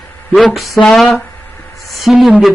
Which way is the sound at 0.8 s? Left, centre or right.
Centre.